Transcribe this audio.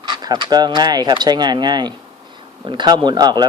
ครับก็ง่ายครับใช้งานง่าย หมุนเข้าหมุนออกแล้ว